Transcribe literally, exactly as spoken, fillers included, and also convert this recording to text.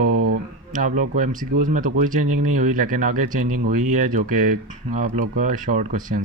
आप लोग को एम सी क्यूज़ में तो कोई चेंजिंग नहीं हुई, लेकिन आगे चेंजिंग हुई है, जो कि आप लोग का शॉर्ट क्वेश्चन।